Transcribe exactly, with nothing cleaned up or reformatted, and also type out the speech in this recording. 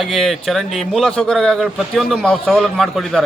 ಹಾಗೆ ಚರಂಡಿ, ಮೂಲ ಸೌಕರ್ಯಗಳು ಪ್ರತಿಯೊಂದು ಮ- ಸವಲತ್ತು ಮಾಡಿಕೊಟ್ಟಿದ್ದಾರೆ.